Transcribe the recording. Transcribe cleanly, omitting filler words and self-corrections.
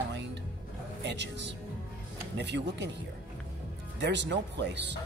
Edges. And if you look in here, there's no place.